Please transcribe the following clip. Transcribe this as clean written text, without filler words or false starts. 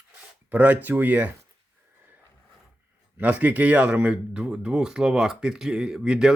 Працює. Наскільки я зробив, в двох словах, відділив.